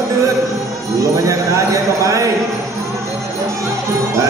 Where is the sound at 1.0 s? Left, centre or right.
Right.